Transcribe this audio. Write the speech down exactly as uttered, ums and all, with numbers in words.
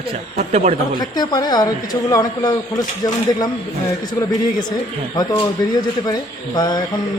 থাকতে পারে তাহলে? থাকতে পারে। আর কিছুগুলো, অনেকগুলো খোলস যেমন দেখলাম আহ, কিছুগুলো বেরিয়ে গেছে, হয়তো বেরিয়ে যেতে পারে বা এখন।